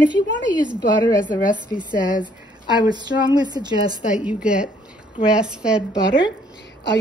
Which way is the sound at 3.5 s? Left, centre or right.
Centre.